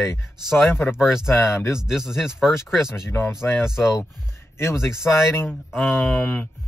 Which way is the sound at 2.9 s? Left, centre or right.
Left.